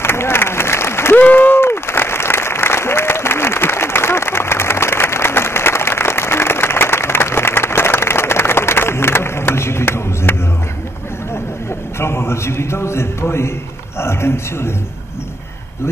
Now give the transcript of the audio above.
Siete troppo precipitose però, troppo precipitose e poi, attenzione,